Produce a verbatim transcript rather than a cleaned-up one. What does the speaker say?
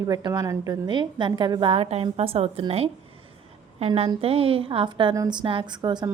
పెట్టమని అంటుంది. దానికి అవి బాగా టైంపాస్ అవుతున్నాయి. అండ్ అంతే, ఆఫ్టర్నూన్ స్నాక్స్ కోసం.